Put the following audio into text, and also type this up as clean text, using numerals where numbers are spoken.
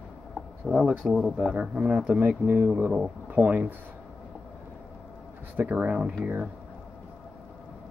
So that looks a little better. I'm going to have to make new little points to stick around here.